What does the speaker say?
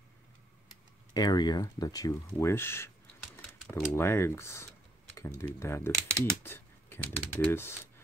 area that you wish. The legs can do that. The feet can do this.